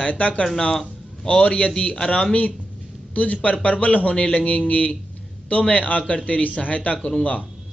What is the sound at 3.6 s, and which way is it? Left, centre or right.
A man's voice, left.